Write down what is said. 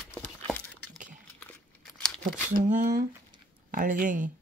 이렇게 복숭아 알갱이.